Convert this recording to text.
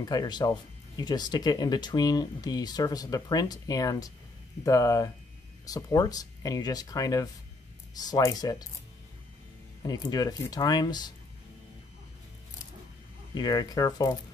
Cut yourself. You just stick it in between the surface of the print and the supports, and you just kind of slice it. And you can do it a few times. Be very careful.